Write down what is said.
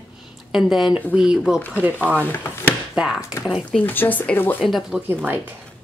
And then we will put it on back. And I think just it will end up looking like